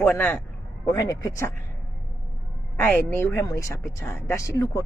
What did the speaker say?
Na wohwɛ ne picture a ɛnɛ wohwɛ Moesha picture, does she look?